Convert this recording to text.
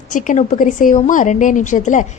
Chicken உப்பு கறி செய்வோமா? 2 நிமிஷத்தில்.